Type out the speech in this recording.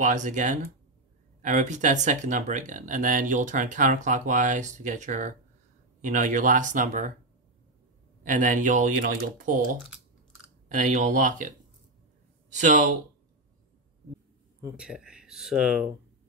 Again, and repeat that second number again, and then you'll turn counterclockwise to get your last number, and then you'll pull, and then you'll unlock it. So, okay, so.